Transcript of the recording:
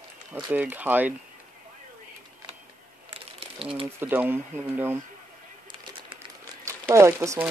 A big hide. And it's the dome, living dome. But I like this one.